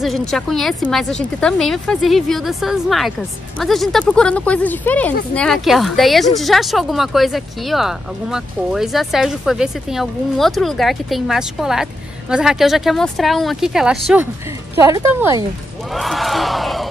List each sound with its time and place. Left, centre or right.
0.0 s speech: centre
15.9 s crowd: centre